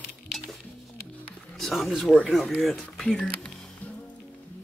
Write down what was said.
So I'm just working over here at the computer.